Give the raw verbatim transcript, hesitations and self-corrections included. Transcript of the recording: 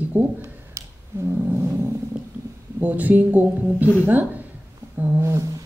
어, 뭐 주인공 봉필이가 어,